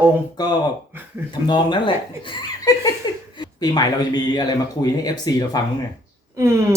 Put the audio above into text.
องค์ ก็ทำนองนั้นแหละ ปีใหม่เราจะมีอะไรมาคุยให้ FC เราฟังบ้างไง อืม